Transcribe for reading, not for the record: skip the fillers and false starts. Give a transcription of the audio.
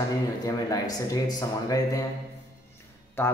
नहीं होती है हमें लाइट से, ठीक है। तो ऑन कर देते हैं।